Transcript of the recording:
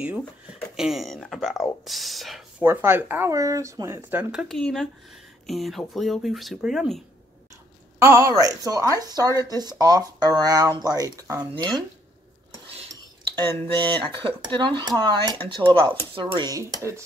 You in about 4 or 5 hours when it's done cooking, and hopefully it'll be super yummy. All right, so I started this off around like noon, and then I cooked it on high until about 3. It's